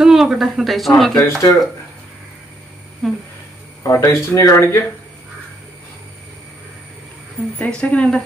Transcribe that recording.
ഒന്ന് നോക്കട്ടെ, ടേസ്റ്റ് നോക്കി. ടേസ്റ്റ് കാണിക്ക്. ടേസ്റ്റ് എങ്ങനെയുണ്ട്?